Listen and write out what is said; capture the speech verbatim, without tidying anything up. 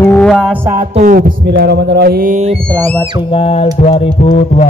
Dua satu. Bismillahirrahmanirrahim. Selamat tinggal dua ribu dua.